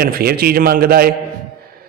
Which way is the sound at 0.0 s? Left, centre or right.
Right.